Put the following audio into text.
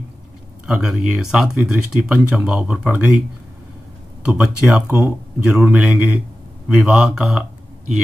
अगर ये सातवीं दृष्टि पंचम भाव पर पड़ गई तो बच्चे आपको जरूर मिलेंगे। विवाह का ये।